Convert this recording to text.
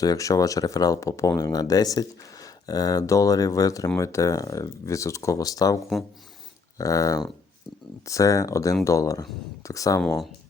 То якщо ваш реферал поповнив на 10 доларів, ви отримуєте відсоткову ставку. Це 1 долар. Так само.